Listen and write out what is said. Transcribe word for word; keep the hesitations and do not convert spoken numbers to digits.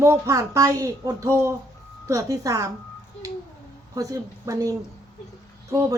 โมงผ่านไปอีกอดโทรเถื่อที่สาม คอยสิบันนี้ โทร.